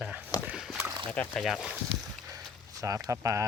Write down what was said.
แล้วก็ขยับ สอดเข้าไป